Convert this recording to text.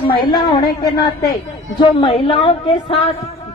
महिला होने के नाते जो महिलाओं के साथ।